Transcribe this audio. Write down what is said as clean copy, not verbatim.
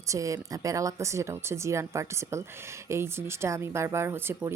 হচ্ছে প্যারা লাগতেছে সেটা হচ্ছে জিরান্ড পার্টিসিপল। এই জিনিসটা আমি বারবার হচ্ছে পড়ি।